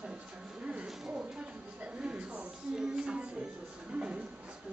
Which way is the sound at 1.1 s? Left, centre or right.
Centre.